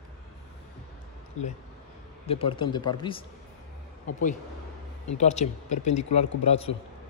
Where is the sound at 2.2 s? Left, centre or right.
Centre.